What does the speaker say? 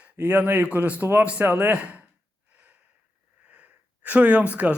І я нею користувався, але що я вам скажу?